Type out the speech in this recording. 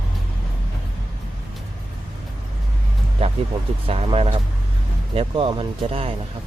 จากที่ผมศึกษามานะครับ แล้วก็มันจะได้นะครับ